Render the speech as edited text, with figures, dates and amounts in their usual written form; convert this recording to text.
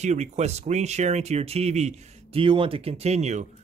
Request screen sharing to your TV. Do you want to continue?